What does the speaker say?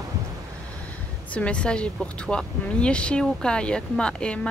Ce message est pour toi.